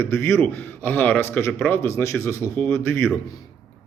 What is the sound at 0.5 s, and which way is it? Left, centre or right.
Mantra, left.